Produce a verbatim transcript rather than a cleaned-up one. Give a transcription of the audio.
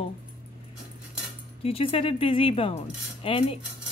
You just had a busy bone. And